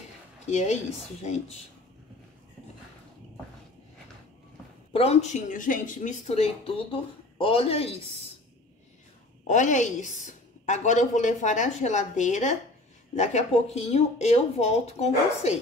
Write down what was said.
Que é isso, gente. Prontinho, gente, misturei tudo. Olha isso. Olha isso. Agora eu vou levar à geladeira. Daqui a pouquinho eu volto com vocês.